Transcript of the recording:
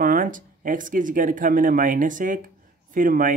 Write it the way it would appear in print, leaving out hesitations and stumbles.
5, x की जगह रखा मैंने -1, फिर।